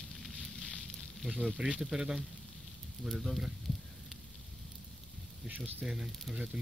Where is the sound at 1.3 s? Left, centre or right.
Right.